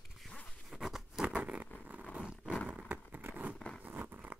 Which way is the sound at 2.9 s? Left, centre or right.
Right.